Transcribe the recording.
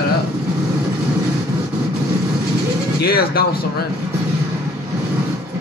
Up. Yes, don't surrender.